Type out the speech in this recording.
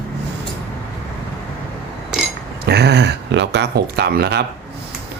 เรากัก6ต่ำนะครับ